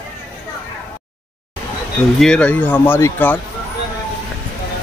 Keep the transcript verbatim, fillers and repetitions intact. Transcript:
तो ये रही हमारी कार।